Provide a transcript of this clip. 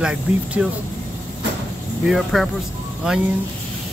Like beef tips, bell peppers, onions.